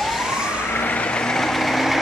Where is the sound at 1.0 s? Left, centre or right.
Left; by 2.0 s centre.